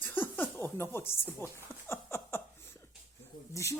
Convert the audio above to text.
Oynamak istiyor. Dişin.